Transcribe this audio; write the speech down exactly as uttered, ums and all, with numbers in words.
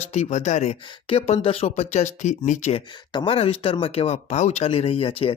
થી વધારે કે પંદરસો પચાસથી નીચે તમારા વિસ્તારમાં કેવા ભાવ ચાલી રહ્યા છે?